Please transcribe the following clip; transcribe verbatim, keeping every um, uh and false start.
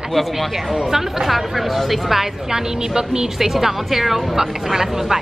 Whoever wants. Yeah. So I'm the photographer, Mister Stacey Baez. If y'all need me, book me, Stacey Montero. Fuck, I said my last name was Baez.